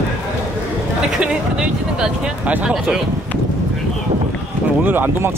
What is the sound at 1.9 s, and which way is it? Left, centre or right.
Speech, centre.